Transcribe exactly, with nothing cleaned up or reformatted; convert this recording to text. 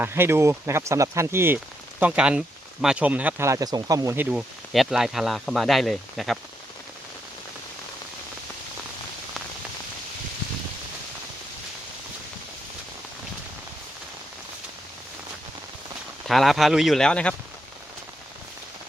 ให้ดูนะครับสำหรับท่านที่ต้องการมาชมนะครับทาราจะส่งข้อมูลให้ดู add ไลน์ทาราเข้ามาได้เลยนะครับ ทาราพาลุยอยู่แล้วนะครับ